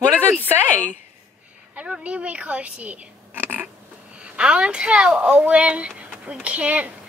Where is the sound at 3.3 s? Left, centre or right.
Right.